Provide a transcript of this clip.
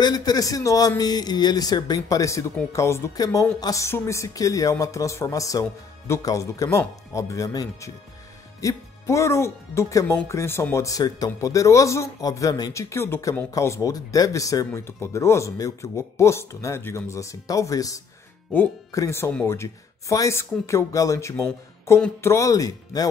Ele ter esse nome e ele ser bem parecido com o Chaos Dukemon, assume-se que ele é uma transformação do Chaos Dukemon, obviamente. E por o Dukemon Crimson Mode ser tão poderoso, obviamente que o Dukemon Chaos Mode deve ser muito poderoso, meio que o oposto, né? Digamos assim, talvez. O Crimson Mode faz com que o Gallantmon controle, né,